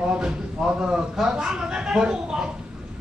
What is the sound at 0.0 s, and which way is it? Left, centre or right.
A man's voice, centre.